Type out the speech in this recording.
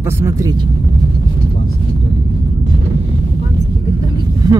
Посмотреть. Панские домики. Панские домики.